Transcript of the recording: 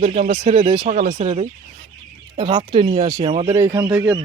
ওদেরকে আমরা ছেড়ে দেই, সকালে ছেড়ে দেই, রাত্রে নিয়ে আসি। আমাদের এইখান থেকে।